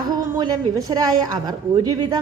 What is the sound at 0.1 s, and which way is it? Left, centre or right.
A woman's voice, centre.